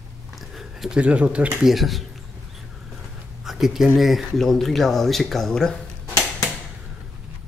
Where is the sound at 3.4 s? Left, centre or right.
Centre.